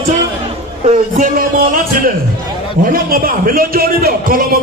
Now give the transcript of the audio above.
Tán ògo lọmọ látilẹ̀ ọlọ́mọba mi lójó níbẹ̀ ọ̀kọ́ lọmọ.